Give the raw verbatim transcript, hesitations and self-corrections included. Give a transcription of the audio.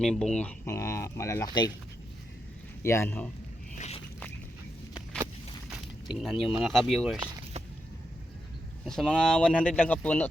May bunga, mga malalaki. Yan, oh. Tingnan nyo mga ka-viewers. Nasa mga one hundred lang kapuno.